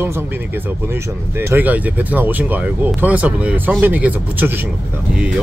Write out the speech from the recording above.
성비님께서 보내주셨는데 저희가 이제 베트남 오신 거 알고 통역사분을 성비님께서 붙여주신 겁니다. 이.